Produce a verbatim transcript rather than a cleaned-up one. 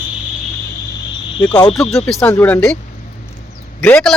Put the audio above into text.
మీకు అవుట్లుక్ చూపిస్తాను చూడండి. Grey colour.